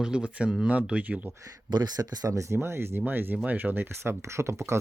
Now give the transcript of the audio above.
Можливо, це надоїло. Борис все те саме знімає, знімає, знімає, вже одне й те саме. Про що там показує?